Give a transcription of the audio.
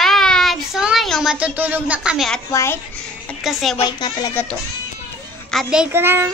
So ngayon, matutulog na kami at white. At kasi white nga talaga to. Update ko na lang.